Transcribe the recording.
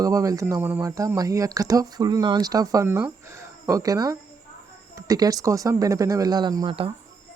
వెళ్తున్నాం అనమాట. మహి అక్కతో full non stop fun, ఓకేనా. టికెట్స్ కోసం బెనబెన వెళ్ళాలన్నమాట.